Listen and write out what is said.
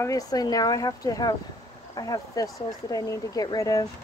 Obviously now I have thistles that I need to get rid of.